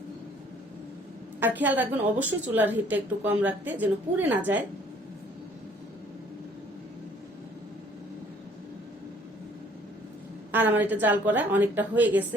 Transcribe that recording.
আর খেয়াল রাখবেন অবশ্যই চুলার হিটটা একটু কম রাখতে, যেন পুড়ে না যায়। আর আমার এটা জাল করা অনেকটা হয়ে গেছে।